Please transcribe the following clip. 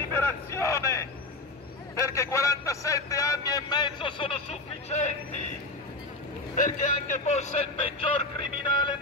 Liberazione, perché 47 anni e mezzo sono sufficienti, perché anche fosse il peggior criminale.